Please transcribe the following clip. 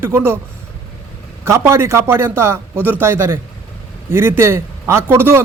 ಇಟ್ಟುಕೊಂಡು ಕಾಪಾಡಿ ಕಾಪಾಡಿ ಅಂತ ಒದರ್ತಾ ಇದ್ದಾರೆ. ಈ ರೀತಿ ಹಾಕ್ಕೊಡ್ದು.